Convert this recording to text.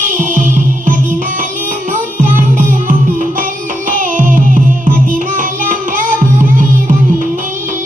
14 നൂറ്റാണ്ട് മുമ്പല്ലേ 14-ാം രാവ് പിറന്നില്ലേ.